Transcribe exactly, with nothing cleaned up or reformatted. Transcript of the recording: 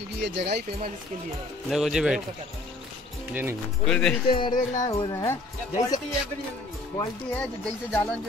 क्योंकि ये जगह ही फेमस इसके लिए है। देखो जी बैठे जी नहीं कर दे। नीचे बैठ ना हो रहा है, जैसे क्वालिटी है, जैसे जालौन।